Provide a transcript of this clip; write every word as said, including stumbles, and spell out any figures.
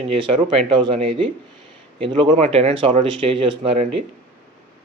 చేశారు pent house అనేది. ఇందులో కూడా మన tenants already stay చేస్తున్నారండి.